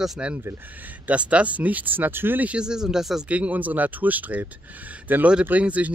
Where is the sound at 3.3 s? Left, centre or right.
Right.